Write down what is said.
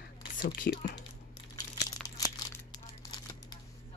So cute.